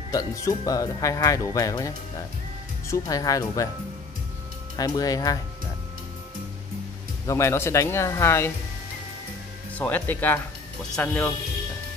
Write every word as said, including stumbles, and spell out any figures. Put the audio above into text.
Tận sub hai mươi hai đổ về các bác nhé. Đấy. Sub hai mươi hai đổ về, hai mươi hai mươi hai. Đấy. Dòng này nó sẽ đánh hai sò ét tê ca của Sanyo.